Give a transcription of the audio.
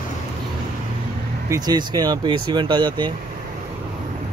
पीछे इसके यहाँ पे एसी वेंट आ जाते हैं।